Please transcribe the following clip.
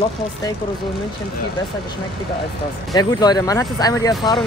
Blockhaus-Steak oder so in München viel besser geschmeckt, Digga, als das. Ja gut, Leute, man hat jetzt einmal die Erfahrung